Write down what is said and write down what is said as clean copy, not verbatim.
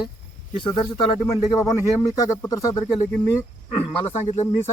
की सदरचे तलाठी म्हणले की बाबा हे मी कागदपत्र सादर केले की मी मला सांगितलं मी.